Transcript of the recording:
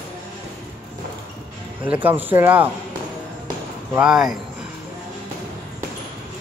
Let it come straight out. Right.